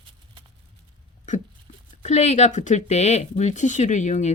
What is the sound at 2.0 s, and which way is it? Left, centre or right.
Speech, left.